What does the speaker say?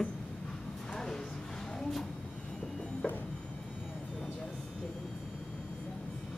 I was paying attention, and it just didn't make sense.